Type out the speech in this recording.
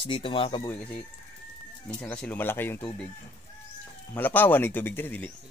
Dito mga kabuki kasi minsan kasi lumalaki yung tubig. Malapawan yung tubig diri dili.